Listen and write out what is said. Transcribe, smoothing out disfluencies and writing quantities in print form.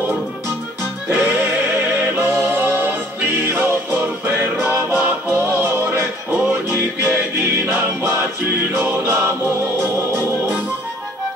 E lo stiro col ferro a vapore, ogni piedina un bacino d'amor.